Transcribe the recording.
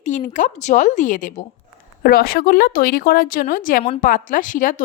3 cup জল দিয়ে দেব। রসগোল্লা তৈরি করার জন্য যেমন পাতলা শিরা।